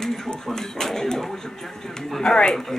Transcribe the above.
All right.